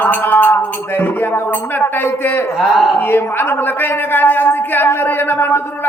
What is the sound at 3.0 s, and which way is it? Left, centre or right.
A man's voice, left.